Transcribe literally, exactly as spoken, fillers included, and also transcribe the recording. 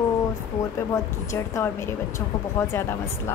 Floor पे बहुत कीचड़ था और मेरे बच्चों को बहुत ज़्यादा मसला।